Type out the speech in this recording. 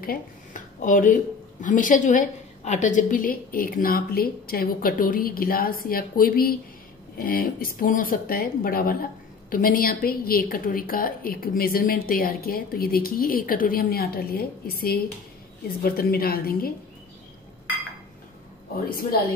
है। और हमेशा जो है आटा जब भी ले, एक नाप ले, चाहे वो कटोरी, गिलास या कोई भी स्पून हो सकता है बड़ा वाला। तो मैंने यहाँ पे ये एक कटोरी का एक मेजरमेंट तैयार किया है। तो ये देखिए, ये एक कटोरी हमने आटा लिया है, इसे इस बर्तन में डाल देंगे और इसमें डालेंगे।